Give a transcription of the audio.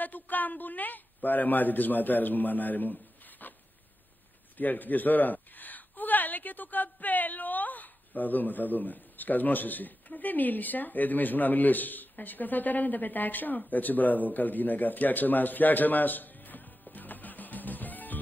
Του κάμπουνε. Πάρε μάτι τις ματάρες μου, μανάρι μου. Φτιάχτηκες τώρα. Βγάλε και το καπέλο. Θα δούμε, θα δούμε. Σκασμός εσύ. Μα δεν μίλησα. Έτοιμη ήσουν να μιλήσεις. Θα σηκωθώ τώρα να τα πετάξω. Έτσι, μπράβο, καλή γυναίκα. Φτιάξε μας, φτιάξε μας.